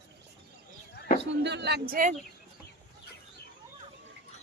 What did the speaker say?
সুন্দর লাগছে।